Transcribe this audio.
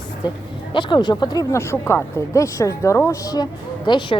Я ж кажу, що потрібно шукати, десь щось дорожче, десь щось.